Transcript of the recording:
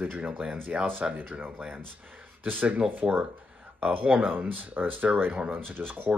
The adrenal glands, the outside of the adrenal glands, to signal for hormones or steroid hormones such as